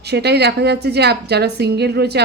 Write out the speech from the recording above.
সেটাই দেখা যাচ্ছে যে যারা সিঙ্গেল রয়েছে।